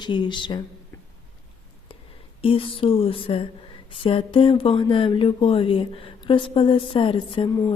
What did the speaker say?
Ісусе, святим вогнем любові розпали серце моє.